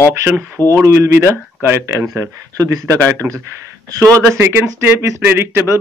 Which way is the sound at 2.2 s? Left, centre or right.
Right.